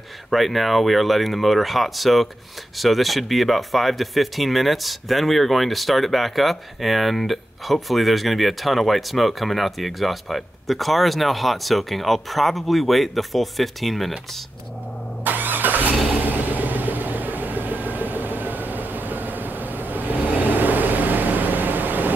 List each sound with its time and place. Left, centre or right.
0.3 s speech: centre
15.2 s vehicle: right